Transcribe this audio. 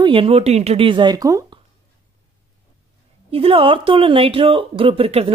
NO2 introduce ஆயிருக்கும். இதில் ஆர்த்தோல nitro group இருக்கிறதுனால.